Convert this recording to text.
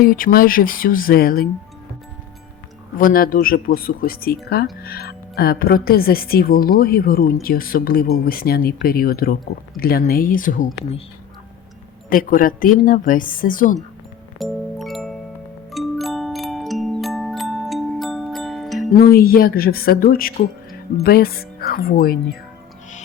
Майже всю зелень. Вона дуже посухостійка, проте застій вологи в ґрунті, особливо у весняний період року, для неї згубний. Декоративна весь сезон. Ну і як же в садочку без хвойних?